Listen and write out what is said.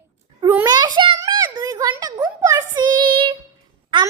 রুমে এসে আমরা 2 ঘন্টা ঘুম পড়ছি।